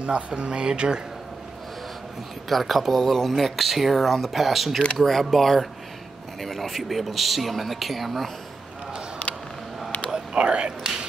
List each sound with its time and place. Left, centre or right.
0.0 s speech: right
2.5 s speech: centre
10.3 s whispering: right